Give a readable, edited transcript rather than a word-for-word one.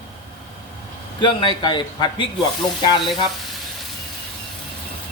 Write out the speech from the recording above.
เครื่องในไก่ผัดพริกหยวกลงจานเลยครับ